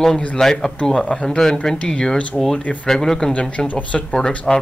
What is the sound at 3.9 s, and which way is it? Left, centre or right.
Speech, centre.